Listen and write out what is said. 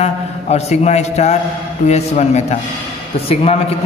और sigma star 2s1 में था। तो सिग्मा में कितना?